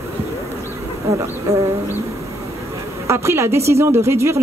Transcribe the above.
Voilà, a pris la décision de réduire.